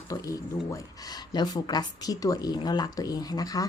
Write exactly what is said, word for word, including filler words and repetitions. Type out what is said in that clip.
ตัวเองด้วย แล้วโฟกัสที่ตัวเองแล้วรักตัวเองให้นะคะ